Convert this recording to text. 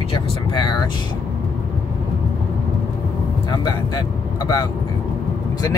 Jefferson Parish. I'm about the